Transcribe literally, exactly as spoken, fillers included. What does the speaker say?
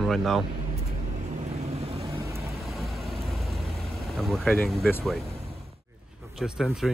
Right now, and we're heading this way. Just entering.